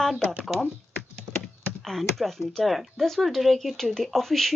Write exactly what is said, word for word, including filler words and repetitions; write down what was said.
dot com and press enter. This will direct you to the official